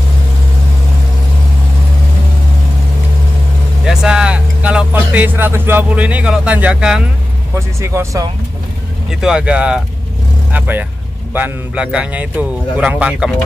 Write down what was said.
Biasa kalau Colt 120 ini kalau tanjakan posisi kosong itu agak apa ya, ban belakangnya itu kurang pakem.